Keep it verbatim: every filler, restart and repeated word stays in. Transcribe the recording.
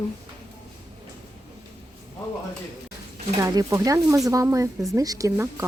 Далі поглянемо з вами знижки на каву.